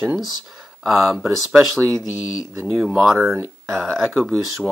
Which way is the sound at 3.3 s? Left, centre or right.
Right.